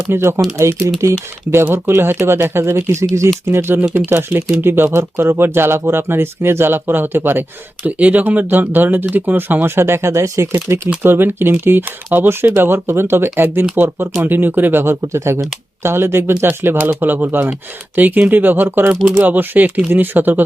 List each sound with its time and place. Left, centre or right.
0.1 s speech: right
0.5 s speech: right
1.7 s speech: right
3.5 s speech: right
7.9 s speech: right
9.7 s speech: right
11.0 s speech: right
15.0 s speech: right
15.8 s speech: right
16.5 s speech: right
19.1 s speech: right